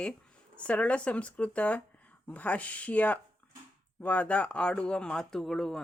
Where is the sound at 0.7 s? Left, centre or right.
Left.